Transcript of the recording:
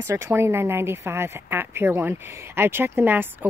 Are $29.95 at Pier 1. I've checked the masks.